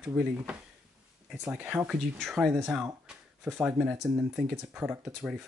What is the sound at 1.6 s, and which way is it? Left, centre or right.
Speech, right.